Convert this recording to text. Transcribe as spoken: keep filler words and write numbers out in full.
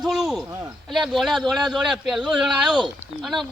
થોડું. હા. એટલે દોડ્યા દોડ્યા દોડ્યા, પહેલો જણ આવ્યો અને.